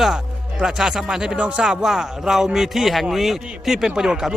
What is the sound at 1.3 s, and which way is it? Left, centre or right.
Speech, right.